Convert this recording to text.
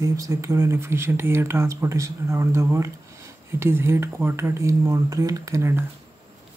Safe, secure and efficient air transportation around the world. It is headquartered in Montreal, Canada.